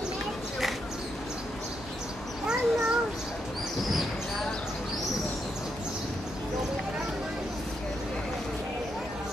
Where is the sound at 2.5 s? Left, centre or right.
Centre.